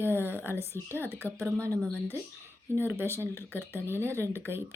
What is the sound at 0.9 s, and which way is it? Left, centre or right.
Speech, left.